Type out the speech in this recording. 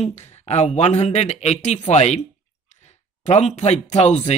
185 from 5000.